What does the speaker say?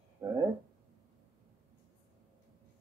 Okay.